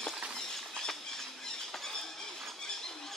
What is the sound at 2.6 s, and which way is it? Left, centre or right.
Squeal, centre.